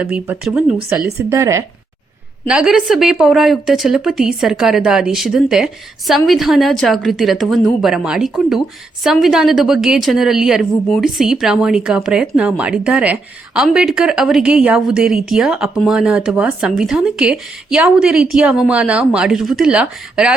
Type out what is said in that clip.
ಪತ್ರವನ್ನು ಸಲ್ಲಿಸಿದ್ದಾರೆ. ನಗರಸಭೆ ಪೌರಾಯುಕ್ತ ಚಲಪತಿ ಸರ್ಕಾರದ ಆದೇಶದಂತೆ ಸಂವಿಧಾನ ಜಾಗೃತಿ ರಥವನ್ನು ಬರಮಾಡಿಕೊಂಡು ಸಂವಿಧಾನದ ಬಗ್ಗೆ ಜನರಲ್ಲಿ ಅರಿವು ಮೂಡಿಸಿ ಪ್ರಾಮಾಣಿಕ ಪ್ರಯತ್ನ ಮಾಡಿದ್ದಾರೆ. ಅಂಬೇಡ್ಕರ್ ಅವರಿಗೆ ಯಾವುದೇ ರೀತಿಯ ಅಪಮಾನ ಅಥವಾ ಸಂವಿಧಾನಕ್ಕೆ ಯಾವುದೇ ರೀತಿಯ ಅವಮಾನ ಮಾಡಿರುವುದಿಲ್ಲ.